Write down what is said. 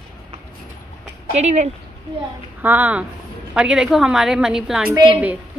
केड़ी बेल? हाँ, और ये देखो हमारे मनी प्लांट की बेल।